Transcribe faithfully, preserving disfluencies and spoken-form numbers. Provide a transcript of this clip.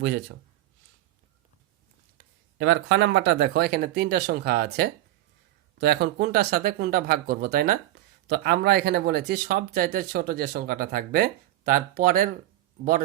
বুঝেছো? এবার খ নাম্বারটা দেখো, এখানে তিনটা সংখ্যা আছে। তো এখন কোনটার সাথে কোনটা ভাগ করব, তাই না? তো আমরা এখানে বলেছি সব চাইতে ছোট যে সংখ্যাটা থাকবে তার পরের বড়।